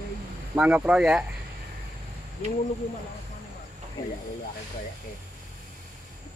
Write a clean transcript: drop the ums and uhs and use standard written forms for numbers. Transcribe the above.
Mangga proyek. Yo ngono kuwi malah. Proyek ngono akeh proyeke.